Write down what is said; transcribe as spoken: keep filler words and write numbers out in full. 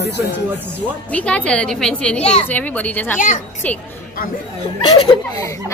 Difference what is what? We can't tell the difference in anything, so everybody just have to take.